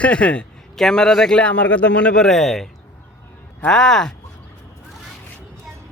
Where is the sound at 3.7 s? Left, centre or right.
Centre.